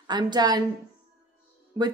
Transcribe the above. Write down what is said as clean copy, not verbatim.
I'm done with